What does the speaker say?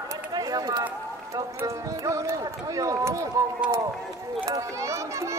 新山6分48秒55。